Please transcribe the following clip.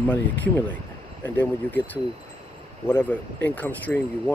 Money accumulate. And then when you get to whatever income stream you want.